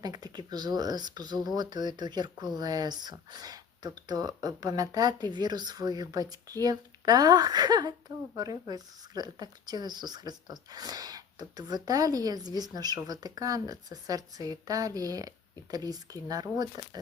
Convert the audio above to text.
Такий з позолотою, то Геркулесу. Тобто пам'ятати віру своїх батьків, так, то говорив Ісус, так вчив Ісус Христос. Тобто в Італії, звісно, що Ватикан — це серце Італії, італійський народ.